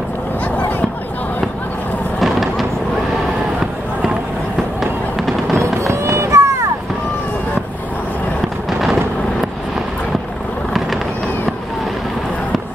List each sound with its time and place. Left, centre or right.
0.6 s a sound: left
2.1 s fireworks: centre
3.5 s fireworks: centre
5.1 s fireworks: centre
5.8 s run: right